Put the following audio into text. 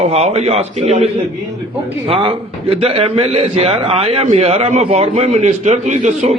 How are you asking him? Okay. ہاں، the MLA is here, I am here, I'm a former minister. تسیں دسو۔